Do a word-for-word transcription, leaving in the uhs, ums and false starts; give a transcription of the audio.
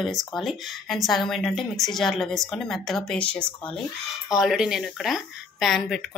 వేసుకోవాలి. అండ్ సగం ఏంటంటే మిక్సీ జార్లో వేసుకొని మెత్తగా పేస్ట్ చేసుకోవాలి. ఆల్రెడీ నేను ఇక్కడ ప్యాన్ పెట్టుకుని.